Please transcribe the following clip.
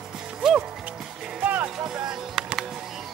Woo!